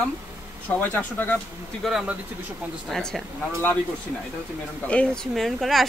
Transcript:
সবাই 400 টাকা বিক্রি করে, আমরা দিচ্ছি 250 টাকা। আচ্ছা, আমরা লাভই করছি না। এটা হচ্ছে মেরুন কালার। এই হচ্ছে মেরুন কালার। আর